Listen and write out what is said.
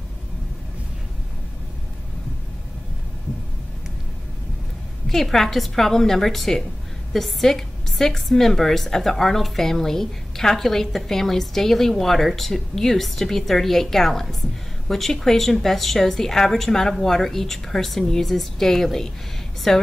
Okay, practice problem number 2. The six members of the Arnold family calculate the family's daily water use to be 38 gallons. Which equation best shows the average amount of water each person uses daily? So